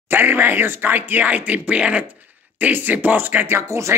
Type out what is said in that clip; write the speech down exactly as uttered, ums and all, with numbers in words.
Tervehdys kaikki äitin pienet tissiposket ja kusi.